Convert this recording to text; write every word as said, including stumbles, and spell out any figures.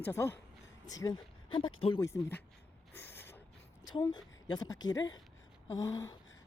쳐서 지금 한 바퀴 돌고 있습니다. 총 여섯 바퀴를 어,